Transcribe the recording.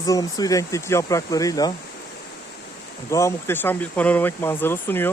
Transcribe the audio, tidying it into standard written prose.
Kızılımsı renkteki yapraklarıyla doğa muhteşem bir panoramik manzara sunuyor.